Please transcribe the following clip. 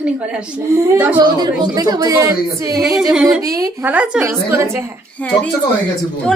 ঘরে আসলাম। বৌদির মুখ দেখে বোঝা যাচ্ছে যে বৌদি ভালো আছো? রিলস করেছে। হ্যাঁ। চকচকা হয়ে গেছে বোন।